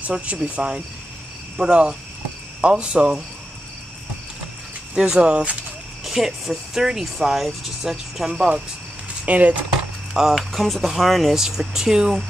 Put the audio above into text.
So it should be fine. But also, there's a kit for $35, just extra 10 bucks, and it comes with a harness for two.